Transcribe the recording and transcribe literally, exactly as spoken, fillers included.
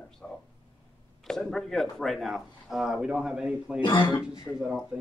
So sitting pretty good right now. Uh, we don't have any planned purchases, I don't think.